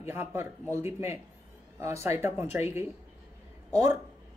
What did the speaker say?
यहाँ पर मालदीव में सहायता पहुंचाई गई और।